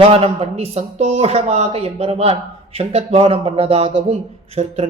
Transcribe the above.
பண்ணி சந்தோஷமாக எம்பெருமான் சங்கத்வானம் பண்ணதாகவும் சரித்திரம்.